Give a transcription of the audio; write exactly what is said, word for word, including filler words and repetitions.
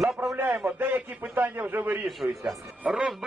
Направляємо, деякі питання вже вирішуються. Розбираємо.